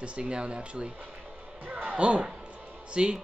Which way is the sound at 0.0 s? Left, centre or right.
Right.